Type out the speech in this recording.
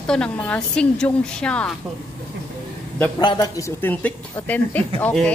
Ito ng mga Singjong Sha. The product is authentic. Authentic, okay.